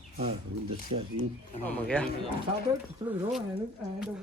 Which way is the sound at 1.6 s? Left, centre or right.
Centre.